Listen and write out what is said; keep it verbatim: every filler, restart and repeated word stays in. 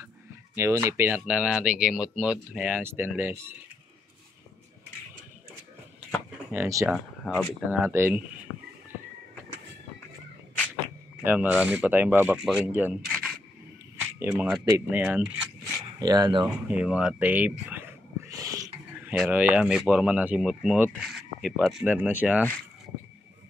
Ngayon, ipinat na natin kay Motmot. Ayan, stainless. Ayan siya. Nakabit na natin. Ayan, marami pa tayong babakbakin dyan. Yung mga tape na yan. Ayan o, yung mga tape. Pero ayan, may forma na si Mutmut. May partner na siya.